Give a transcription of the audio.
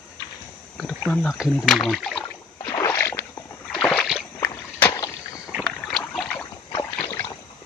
Ke depan lagi nih teman-teman.